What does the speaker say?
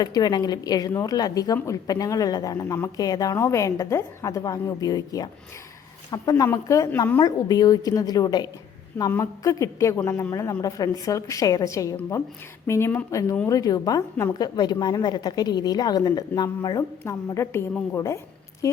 വേണമെങ്കിലും 700-ലധികം ഉൽപ്പന്നങ്ങളുള്ളതാണ്. നമുക്ക് ഏതാണോ വേണ്ടത് അത് വാങ്ങി ഉപയോഗിക്കുക. അപ്പം നമ്മൾ ഉപയോഗിക്കുന്നതിലൂടെ നമുക്ക് കിട്ടിയ ഗുണം നമ്മൾ നമ്മുടെ ഫ്രണ്ട്സുകൾക്ക് ഷെയർ ചെയ്യുമ്പം മിനിമം 100 രൂപ നമുക്ക് വരുമാനം വരത്തക്ക രീതിയിലാകുന്നുണ്ട്. നമ്മളും നമ്മുടെ ടീമും കൂടെ. ഈ